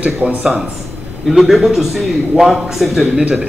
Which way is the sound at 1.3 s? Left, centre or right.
Centre.